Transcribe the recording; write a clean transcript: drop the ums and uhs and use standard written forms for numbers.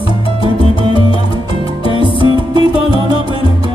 Que te quería, que sin ti todo lo perdí.